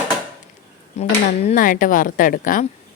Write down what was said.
നമുക്ക് നന്നായിട്ട് വറുത്തെടുക്കാം.